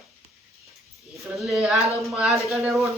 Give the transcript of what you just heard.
इकडं आलं अलीकडल्या रोडला.